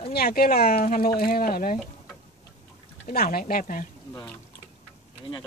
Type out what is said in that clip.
Nhà kia là Hà Nội hay là ở đây? Cái đảo này đẹp này. Vâng. Đấy, nhà.